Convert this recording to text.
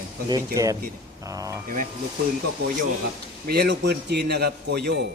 เพิ่งไปเจอ ลืมแกน ที่ อ๋อ เห็นไหมลูกปืนก็โกโย่ครับ ไม่ใช่ลูกปืนจีนนะครับโกโย่